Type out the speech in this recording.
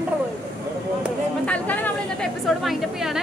അപ്പൊ തൽക്കാലം നമ്മൾ ഇന്നത്തെ episode wind up ചെയ്യാണ്.